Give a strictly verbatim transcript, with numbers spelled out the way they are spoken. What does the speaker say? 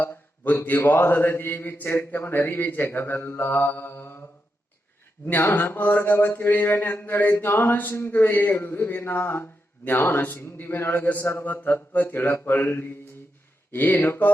ಬುದ್ಧಿವಾದದ ದೇವಿ ಚರಿತವನರಿವೆ ಜಗವೆಲ್ಲ. ಜ್ಞಾನ ಮಾರ್ಗವ ತಿಳಿವೆನೆಂದರೆ ಜ್ಞಾನ ಸಿಂಧುವೆ ಏಳುವಿನ, ಜ್ಞಾನ ಸಿಂಧುವಿನೊಳಗೆ ಸರ್ವ ತತ್ವ ತಿಳಕೊಳ್ಳಿ. ಏನು.